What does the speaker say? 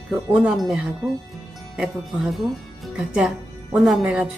그 오남매하고 F4하고 각자 오남매가.